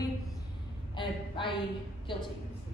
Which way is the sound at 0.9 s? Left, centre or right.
Centre.